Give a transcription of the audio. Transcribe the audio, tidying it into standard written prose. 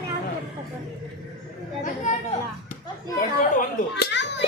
ದೊಡ್ಡ ಒಂದು.